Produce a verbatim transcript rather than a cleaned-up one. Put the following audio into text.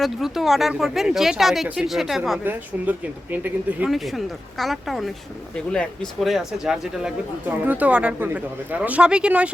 দ্রুত অর্ডার করবেন, যেটা দেখছেন সেটা পাবেন। সুন্দর কিন্তু প্রিন্টটা কিন্তু হিট। অনেক সুন্দর, কালারটা অনেক সুন্দর। এগুলো এক পিস করে আছে, যার যেটা লাগবে দ্রুত আমাদের দ্রুত অর্ডার করবেন। নিতে হবে, কারণ সবই কি নয়শো।